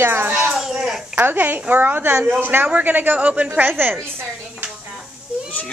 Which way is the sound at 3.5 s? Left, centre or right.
Right.